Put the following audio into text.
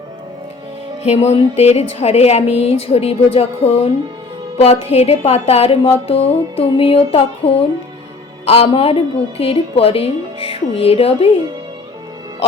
হেমন্তের ঝড়ে আমি ঝরিব যখন, পথের পাতার মতো তুমিও তখন আমার বুকের পরে শুয়ে রবে।